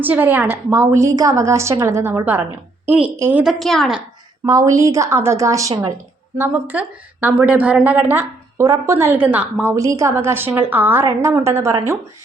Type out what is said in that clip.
വരെയാണ് മൗലിക അവകാശങ്ങളെന്ന് നമ്മൾ പറഞ്ഞു. ഇനി ഏതൊക്കെയാണ് മൗലിക അവകാശങ്ങൾ? നമുക്ക് നമ്മുടെ ഭരണഘടന ഉറപ്പു നൽകുന്ന മൗലിക അവകാശങ്ങൾ 6 എണ്ണമുണ്ടെന്ന് പറഞ്ഞു.